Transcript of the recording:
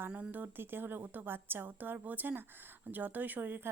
আনন্দ দিতে হলে ও তো বাচ্চা, ও তো আর বোঝে না, যতই শরীর খারাপ।